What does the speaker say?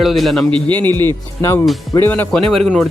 ಹೇಳೋದಿಲ್ಲ ನಮಗೆ. ಏನಿಲ್ಲಿ ನಾವು ವಿಡಿಯೋನ ಕೊನೆವರೆಗೂ.